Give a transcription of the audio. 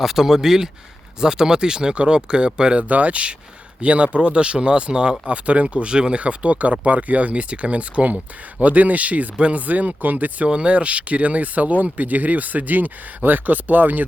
Автомобіль з автоматичною коробкою передач є на продаж у нас на авторинку вживаних авто Карпарк.ua в місті Кам'янському. 1,6 бензин, кондиціонер, шкіряний салон, підігрів сидінь, легкосплавні.